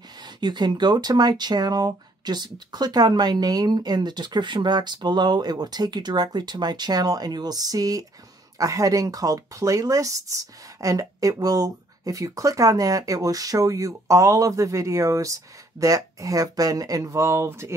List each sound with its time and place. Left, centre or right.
0.4 s speech: right